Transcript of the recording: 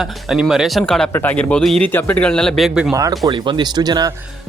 ನಿಮ್ಮ ration card update ಆಗಿರ್ಬೋದು, ಈ ರೀತಿ ಅಪ್ಡೇಟ್ಗಳನ್ನೆಲ್ಲ ಬೇಗ ಬೇಗ ಮಾಡ್ಕೊಳ್ಳಿ. ಒಂದಿಷ್ಟು ಜನ.